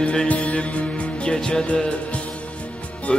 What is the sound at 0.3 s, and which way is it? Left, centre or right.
Music, left.